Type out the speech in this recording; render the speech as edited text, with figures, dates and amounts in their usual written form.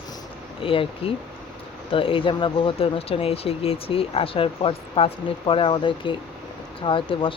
এই আর কি। তো এই যে আমরা বৌভাতের অনুষ্ঠানে এসে গিয়েছি। আসার পর 5 মিনিট পরে আমাদেরকে খাওয়াতে বসা।